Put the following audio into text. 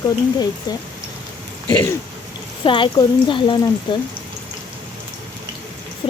करून घ्यायचं आहे. फ्राय करून झाल्यानंतर.